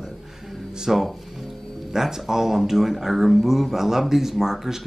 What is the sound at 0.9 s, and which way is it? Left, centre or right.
Speech, centre.